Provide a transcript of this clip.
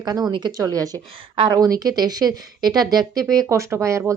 সেখানে অনিকেত চলে আসে। আর অনিকেত এসে এটা দেখতে পেয়ে কষ্ট পায় আর বলতে।